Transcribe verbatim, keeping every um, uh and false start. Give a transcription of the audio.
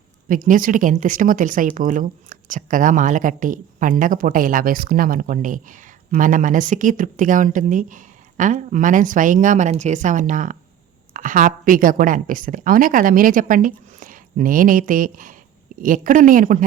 విఘ్నేశ్వరుడికి ఎంత ఇష్టమో తెలుసా ఈ పువ్వులు? చక్కగా మాల కట్టి పండగ పూట ఇలా వేసుకున్నామనుకోండి, మన మనసుకి తృప్తిగా ఉంటుంది. మనం స్వయంగా మనం చేసామన్న హ్యాపీగా కూడా అనిపిస్తుంది. అవునా కదా? మీరే చెప్పండి. నేనైతే ఎక్కడున్నాయి అనుకుంటున్నారు?